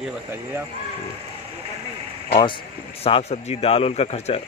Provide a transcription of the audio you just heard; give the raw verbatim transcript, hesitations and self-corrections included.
ये बताइए आप। और साग सब्जी दाल उल का खर्चा?